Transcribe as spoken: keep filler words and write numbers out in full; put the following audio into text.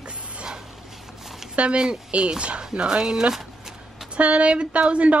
Seven, eight, nine, ten. I have a thousand dollars.